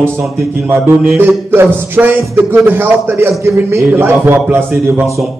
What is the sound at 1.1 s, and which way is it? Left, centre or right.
Speech, right.